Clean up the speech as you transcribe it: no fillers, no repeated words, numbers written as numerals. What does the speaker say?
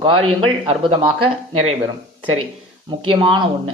காரியங்கள் அற்புதமாக நிறைவேறும். சரி, முக்கியமான ஒன்று.